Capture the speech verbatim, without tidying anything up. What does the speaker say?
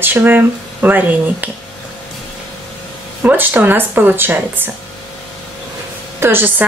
Вареники. Вот что у нас получается. То же самое.